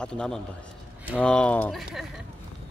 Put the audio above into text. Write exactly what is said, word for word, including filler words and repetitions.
나도 나만 봐. 어.